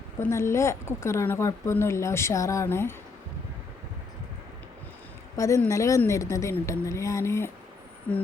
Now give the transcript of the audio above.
അപ്പോൾ നല്ല കുക്കറാണ്, കുഴപ്പമൊന്നുമില്ല, ഉഷാറാണ്. അപ്പോൾ അത് ഇന്നലെ വന്നിരുന്നത് കേട്ടോ. ഇന്നലെ ഞാൻ.